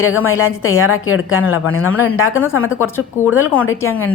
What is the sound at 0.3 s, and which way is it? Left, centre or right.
A woman's voice, left.